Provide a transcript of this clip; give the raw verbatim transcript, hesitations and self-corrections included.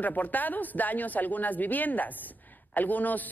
Reportados daños a algunas viviendas. Algunos.